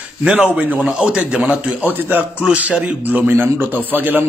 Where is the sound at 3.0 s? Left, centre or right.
Right.